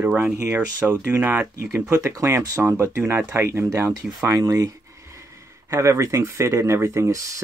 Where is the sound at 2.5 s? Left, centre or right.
Right.